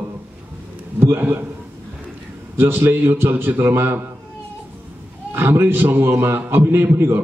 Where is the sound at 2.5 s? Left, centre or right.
Right.